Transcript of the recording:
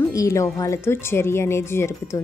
ఈ లోహాలతో చర్య అనేది జరుపుతుంది.